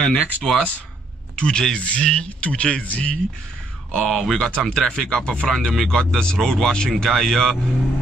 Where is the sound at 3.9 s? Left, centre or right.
Centre.